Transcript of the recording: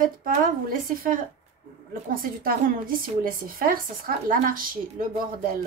Faites pas, vous laissez faire. Le conseil du tarot nous dit, si vous laissez faire, ce sera l'anarchie, le bordel.